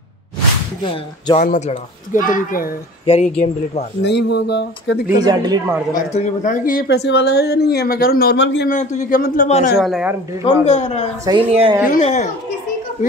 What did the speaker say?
क्या है? जान मत लड़ा। क्या तरीका है यार, ये गेम डिलीट मार दो। नहीं होगा क्या दिक्कत? प्लीज यार डिलीट मार दो। यार तुझे बताया कि ये पैसे वाला है या नहीं है? मैं कह रहा हूँ नॉर्मल गेम है, तुझे क्या मतलब आ रहा है? पैसे वाला यार डिलीट मार दो। कौन कह रहा है? सही नहीं है यार। क्यों नहीं है?